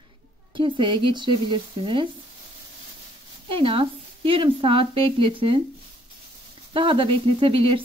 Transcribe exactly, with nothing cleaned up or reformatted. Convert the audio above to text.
Keseye geçirebilirsiniz. En az yarım saat bekletin. Daha da bekletebilirsiniz.